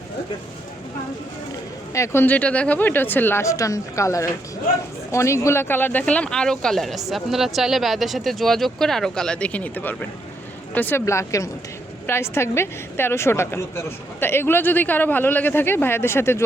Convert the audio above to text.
এখন যেটা দেখাবো এটা হচ্ছে last on colour আর কি। অনেকগুলা কালার দেখালাম, আরও কালার আছে, আপনারা চাইলে ভাইয়াদের সাথে যোগাযোগ করে আরও কালার দেখে নিতে পারবেন। এটা হচ্ছে ব্ল্যাকের মধ্যে, প্রাইস থাকবে 1300 টাকা। তা এগুলো যদি কারো ভালো লাগে থাকে ভাইয়াদের সাথে।